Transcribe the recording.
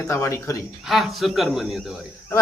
વાળી ખરી. હા, સરકાર માન્યતા વાળી. હવે.